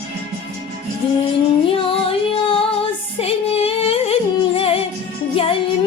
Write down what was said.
Dünyaya seninle gelmek.